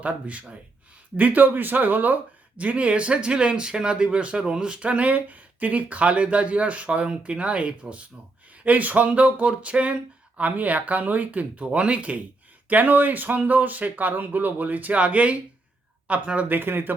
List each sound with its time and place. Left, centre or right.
0.0 s speech: right
12.6 s speech: right
16.5 s speech: right